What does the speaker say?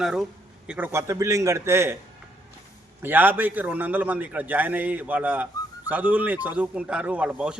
ఇక్కడ కొత్త బిల్డింగ్ కడితే 50కి 200 మంది ఇక్కడ జాయిన్ అయ్యి వాళ్ళ చదువుల్ని చదువుకుంటారు, వాళ్ళ భవిష్యత్తు.